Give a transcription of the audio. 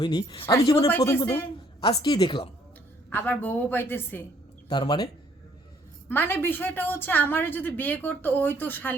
হয়নি। আমি জীবনের প্রথম কিন্তু আজকেই দেখলাম। আবার বউ পাইতেছে। তার মানে? মানে বিষয়টা হচ্ছে, আমারে যদি বিয়ে করতো ওই তো শালি।